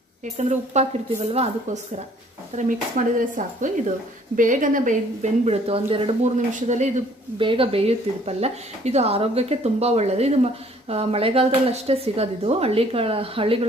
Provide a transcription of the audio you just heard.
ಯಾಕಂದರೆ ಉಪ್ಪು ಹಾಕಿರ್ತೀವಲ್ವ, ಅದಕ್ಕೋಸ್ಕರ. ಆ ಥರ ಮಿಕ್ಸ್ ಮಾಡಿದರೆ ಸಾಕು. ಇದು ಬೇಗನೆ ಬೆಂದ್ಬಿಡುತ್ತೆ. 1-2-3 ನಿಮಿಷದಲ್ಲಿ ಇದು ಬೇಗ ಬೇಯುತ್ತೆ ಇದು ಪಲ್ಯ. ಇದು ಆರೋಗ್ಯಕ್ಕೆ ತುಂಬ ಒಳ್ಳೆಯದು. ಇದು ಮಳೆಗಾಲದಲ್ಲಿ ಅಷ್ಟೇ ಸಿಗೋದಿದು, ಹಳ್ಳಿಗಳಲ್ಲಿ.